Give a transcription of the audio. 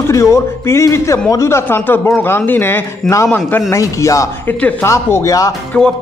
दूसरी ओर पीलीभीत से मौजूदा सांसद वरुण गांधी ने नामांकन नहीं किया। इससे साफ हो गया कि वह